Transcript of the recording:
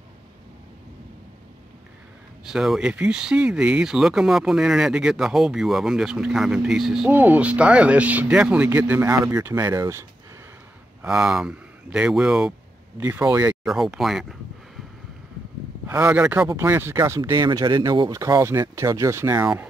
So if you see these, look them up on the internet to get the whole view of them. This one's kind of in pieces. Ooh, stylish. Definitely get them out of your tomatoes. They will defoliate your whole plant. I got a couple plants that's got some damage. I didn't know what was causing it till just now.